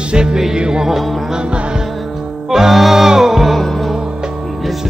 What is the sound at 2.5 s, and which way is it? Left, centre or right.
Music, centre.